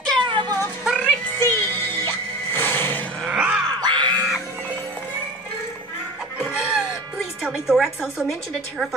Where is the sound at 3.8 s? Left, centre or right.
Right.